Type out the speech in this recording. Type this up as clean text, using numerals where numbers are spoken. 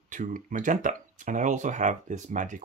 to magenta. And I also have this magic